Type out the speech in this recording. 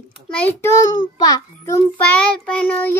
May tumpa. Tumpa pano.